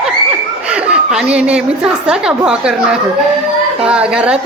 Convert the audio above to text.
आणि हे नेहमीच असतं का बुवा करणं? हा, घरात.